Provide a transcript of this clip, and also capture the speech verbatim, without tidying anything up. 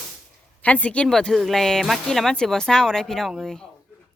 คันสิกินบ่ถึกแลมากินแล้วมันสิบ่เศร้าได้พี่น้องเอ้ย